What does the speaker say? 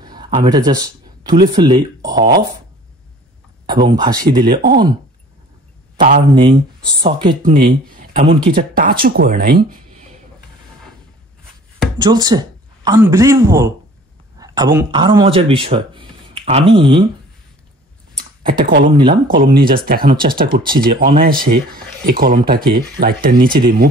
আমি এটা জাস্ট তুলে ফেললেই অফ এবং ভাসিয়ে দিলে অন। তার নেই, সকেট নেই, এমনকি এটা টাচও করে নাই, জ্বলছে। আনবিলিভেবল। এবং আরো মজার বিষয়, আমি একটা কলম নিলাম, কলম নিয়ে জাস্ট দেখানোর চেষ্টা করছি যে অনায়াসে এই কলমটাকে লাইটটার নিচে দিয়ে মুভ।